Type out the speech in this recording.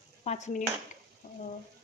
5 minute.